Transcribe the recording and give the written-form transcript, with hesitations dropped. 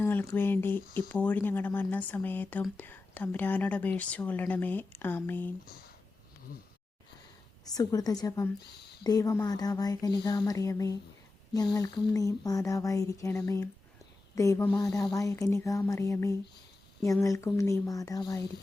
ഞങ്ങൾക്ക് വേണ്ടി ഇപ്പോഴും ഞങ്ങളുടെ മരണസമയത്തും തമ്പുരാനോട് അപേക്ഷിച്ചു കൊള്ളണമേ. ആമേൻ. സുകൃതജപം. ദൈവമാതാവായ കന്യകാമറിയമേ, ഞങ്ങൾക്കും നീ മാതാവായിരിക്കണമേ. ദൈവമാതാവായ കന്യകാമറിയമേ, ഞങ്ങൾക്കും നീ മാതാവായിരിക്കണമേ.